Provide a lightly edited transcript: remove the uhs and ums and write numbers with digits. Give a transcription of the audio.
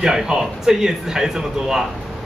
掉以后，这页字还是这么多啊。